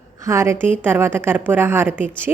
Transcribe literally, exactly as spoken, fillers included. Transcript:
హారతి, తర్వాత కర్పూర హారతి ఇచ్చి.